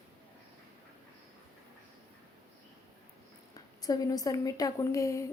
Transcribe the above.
चवीनुसार मीठ टाकून.